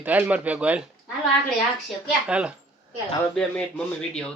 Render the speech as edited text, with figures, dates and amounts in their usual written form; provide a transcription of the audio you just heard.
હાલ માર ભેગો હાલ. હાલો, આગળ હાંકશે કે. હાલો. પેલા. હવે 2 minute mummy video.